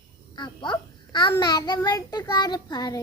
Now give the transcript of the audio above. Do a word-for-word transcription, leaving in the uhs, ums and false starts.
അപ്പം ആ മരം വെട്ടുകാരൻ പറഞ്ഞു.